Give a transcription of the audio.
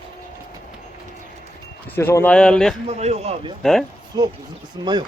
İstiyorsan onu ayarlayalım. Isınma da yok abi ya. He? Soğuk, ısınma yok.